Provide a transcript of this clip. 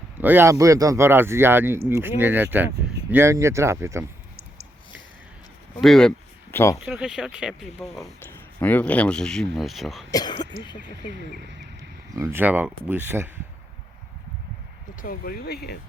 No ja byłem tam dwa razy, ja już nie ten. Nie trafię tam. Byłem, co? Trochę się ociepli, bo No ja wiem, że zimno jest trochę. jeszcze trochę zimno. Drzewa łyse. No to ogoliłeś je?